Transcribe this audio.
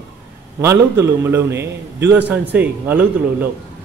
ငါလုပ်သလိုမလုပ်နဲ့။ Do as I say. ငါလုပ်သလိုလုပ်။